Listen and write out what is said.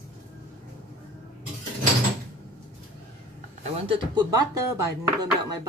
I wanted to put butter, but I never melt my